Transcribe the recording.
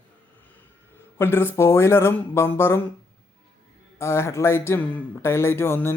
വണ്ടിയുടെ സ്പോയിലറും ബമ്പറും ഹെഡ്ലൈറ്റും ടൈൽ ലൈറ്റും ഒന്നും.